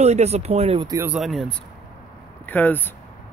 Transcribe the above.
Really disappointed with those onions because